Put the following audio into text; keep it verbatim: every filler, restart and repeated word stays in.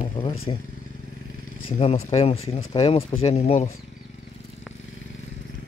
Vamos a ver si, si no nos caemos. Si nos caemos, pues ya ni modos.